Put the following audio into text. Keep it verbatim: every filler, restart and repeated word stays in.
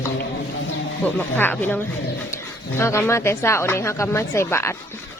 โขมะพร้าวพี่น้อง เฮาก็มาแต่เช้านี่เฮาก็มาใส่บาตร